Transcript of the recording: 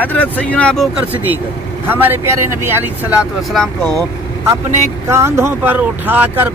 हज़रत सय्यिदना अबू बकर सिद्दीक हमारे प्यारे नबी अलैहिस्सलातु वस्सलाम को अपने कांधों पर उठाकर।